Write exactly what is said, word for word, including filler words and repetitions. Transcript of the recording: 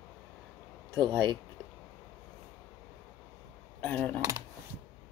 To like, I don't know.